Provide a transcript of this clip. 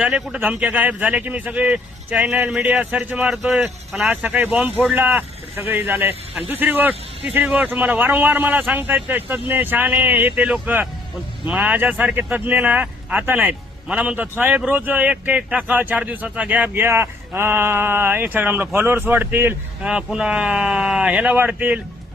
झाले कुठं धमक्या गायब झाले की मी सगळे channel media search मारतोय, पण आज सकाळी बॉम्ब फोडला तर सगळे झाले. आणि दुसरी गोष्ट, तिसरी गोष्ट, मला वारंवार मला सांगतायत तज्ज्ञ, शहाणे हे ते लोक, पण माझ्यासारखे तज्ज्ञ ना आता नाहीत. मला म्हणतात, साहेब, रोज एक एक टाका, 4 दिवसाचा गॅप घ्या, इंस्टाग्रामला फॉलोअर्स वाढतील, पुन्हा ह्याला वाढतील.